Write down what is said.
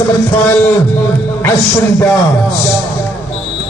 Number 12, Ashwin Das.